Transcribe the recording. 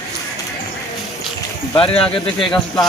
বাড়ির আগে দেখে গাছ।